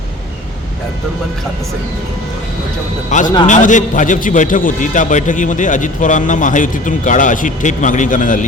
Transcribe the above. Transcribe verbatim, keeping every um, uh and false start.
त्या अंतर्मन खात असेल त्याच्याबद्दल. आज पुण्यामध्ये एक भाजपची बैठक होती, त्या बैठकीमध्ये अजित पवारांना महायुतीतून काढा अशी थेट मागणी करण्यात आली.